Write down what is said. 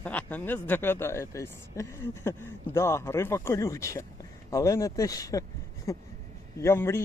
Не здогадаєтесь. Да, риба колюча. Але не те, що я мрію.